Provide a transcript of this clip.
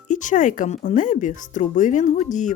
І чайкам у небі з труби він гудів.